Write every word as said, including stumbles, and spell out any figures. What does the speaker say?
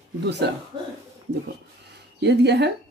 दूसरा देखो ये दिया है।